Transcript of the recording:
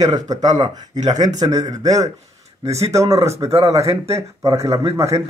Que respetarla. Y la gente necesita uno respetar a la gente para que la misma gente.